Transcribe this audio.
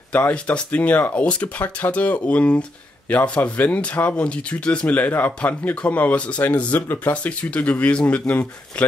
Da ich das Ding ja ausgepackt hatte und ja verwendet habe und die Tüte ist mir leider abhanden gekommen, aber es ist eine simple Plastiktüte gewesen mit einem